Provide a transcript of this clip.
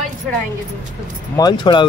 छुड़ाएंगे दोस्तों। मॉल छोड़ा।